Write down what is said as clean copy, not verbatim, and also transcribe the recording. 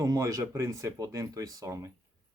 Майже принцип один той самий.